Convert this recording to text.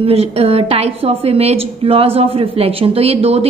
Types of image, laws of reflection. तो ये दो तीन।